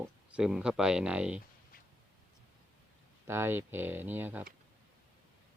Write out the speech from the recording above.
ซึมเข้าไปใน ใต้แผลเนี่ยครับ